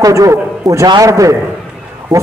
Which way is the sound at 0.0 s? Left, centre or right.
Right.